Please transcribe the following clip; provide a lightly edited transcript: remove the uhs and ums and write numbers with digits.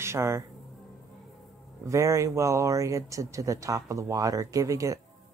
Are very well oriented to the top of the water, giving it